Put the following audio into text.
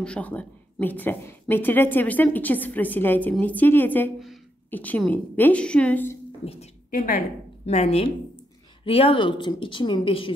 Uşaqlar, metrə. Metrə çevirsəm 2 sıfırı siləcəm. Neçə eləyəcək? 2500 metr. Deməli, mənim real ölçüm 2500.